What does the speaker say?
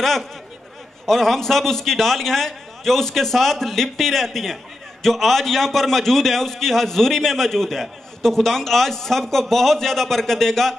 दरख्त और हम सब उसकी डालियां हैं जो उसके साथ लिपटी रहती हैं, जो आज यहाँ पर मौजूद है, उसकी हजूरी में मौजूद है। तो खुदावंद आज सबको बहुत ज़्यादा बरकत देगा।